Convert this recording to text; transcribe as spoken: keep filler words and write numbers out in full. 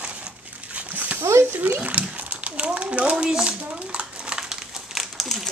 Only three? No, No, he's.